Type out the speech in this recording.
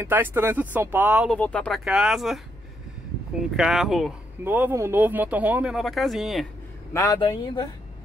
Tá esse trânsito de São Paulo, voltar pra casa com um carro novo, um novo motorhome, a nova casinha. Nada ainda.